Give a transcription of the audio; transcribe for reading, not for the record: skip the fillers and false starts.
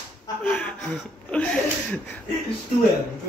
तू है।